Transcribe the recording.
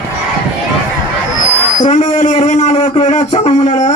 2024 క్రీడోత్సవములలో.